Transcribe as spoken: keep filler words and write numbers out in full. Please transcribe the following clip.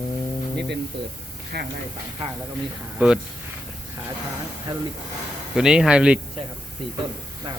นี่เป็นเปิดข้างได้สามข้างแล้วก็มีขา เปิด ขาช้างไฮดรอลิก ตัวนี้ไฮดรอลิก ใช่ครับสี่ต้นหน้า